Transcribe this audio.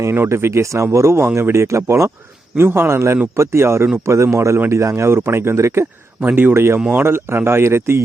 நோட்டிஃபிகேஷனாக வரும். வாங்க வீடியோக்கில் போகலாம். நியூ ஹாலண்டில் 3630 மாடல் வண்டி தாங்க விற்பனைக்கு வந்திருக்கு. வண்டியுடைய மாடல் 2000.